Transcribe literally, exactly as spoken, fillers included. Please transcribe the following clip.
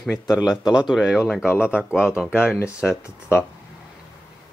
Mittarilla, että laturi ei ollenkaan lataa, kun auto on käynnissä, että tota,